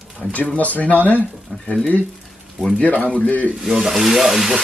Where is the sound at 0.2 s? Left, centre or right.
Left.